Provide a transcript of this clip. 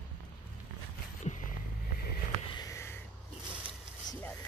Snug.